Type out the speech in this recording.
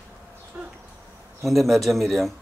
Unde mergem, Miriam?